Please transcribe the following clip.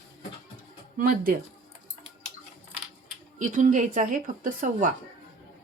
मध्य इथून घ्यायचं आहे फक्त 1.25.